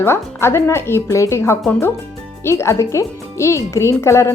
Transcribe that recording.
ಅಲ್ವಾ, ಅದನ್ನು ಈ ಪ್ಲೇಟಿಗೆ ಹಾಕ್ಕೊಂಡು ಈಗ ಅದಕ್ಕೆ ಈ ಗ್ರೀನ್ ಕಲರ್.